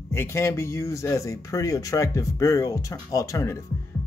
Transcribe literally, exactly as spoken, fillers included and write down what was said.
It can be used as a pretty attractive burial alternative.